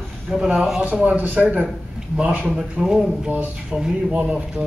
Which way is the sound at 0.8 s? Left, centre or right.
Right.